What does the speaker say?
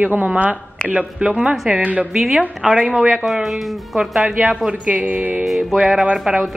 Como más en los vlogs, en los vídeos. Ahora mismo voy a cortar ya porque voy a grabar para otro.